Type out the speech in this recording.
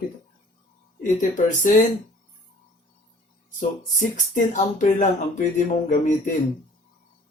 80%. So, 16 ampere lang ang pwede mong gamitin.